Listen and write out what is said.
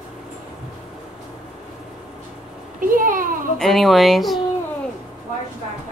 Yeah. Anyways.